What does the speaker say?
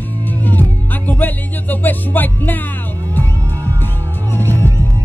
I could really use a wish right now.